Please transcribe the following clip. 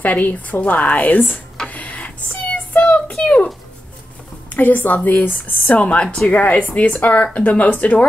Confetti Flies. She's so cute. I just love these so much, you guys. These are the most adorable.